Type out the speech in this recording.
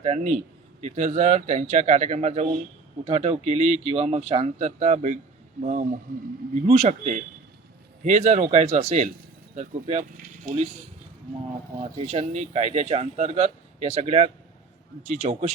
त्यांनी तिथं जर त्यांच्या कार्यक्रमात जाऊन उठाठेव केली किंवा मग शांतता बिघडू शकते, हे जर रोखायचं असेल तर कृपया पोलीस स्टेशननी कायद्याच्या अंतर्गत या सगळ्याची चौकशी.